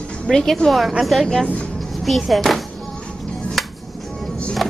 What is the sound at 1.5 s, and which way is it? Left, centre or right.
Music, centre.